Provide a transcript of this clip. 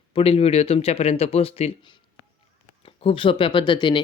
पुढील व्हिडिओ तुमच्यापर्यंत पोहोचतील. खूप सोप्या पद्धतीने.